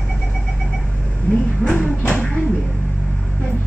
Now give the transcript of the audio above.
Please hold on to the handrail. Thank you.